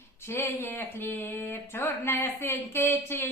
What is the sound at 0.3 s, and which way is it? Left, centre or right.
Speech, left.